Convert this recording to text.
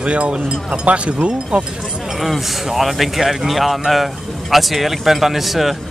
Voor jou een apart gevoel? Of? Ja, daar denk ik eigenlijk niet aan. Als je eerlijk bent, dan is